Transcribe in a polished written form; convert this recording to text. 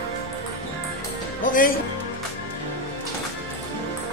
Okay.